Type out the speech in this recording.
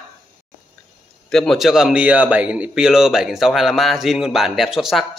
Tiếp một chiếc âm đi 7 PL 7625A, zin nguyên bản đẹp xuất sắc.